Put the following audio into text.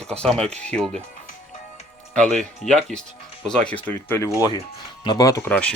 Така сама, як Хілди. Але якість по захисту від пилі, вологи набагато краще.